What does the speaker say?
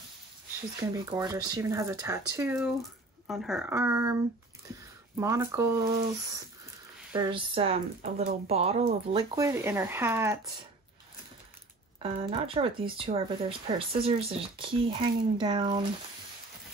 She's gonna be gorgeous. She even has a tattoo on her arm, monocles. There's a little bottle of liquid in her hat. Not sure what these two are, but there's a pair of scissors. There's a key hanging down.